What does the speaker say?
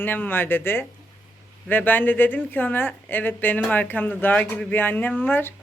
Annem var dedi. Ve ben de dedim ki ona, evet benim arkamda dağ gibi bir annem var.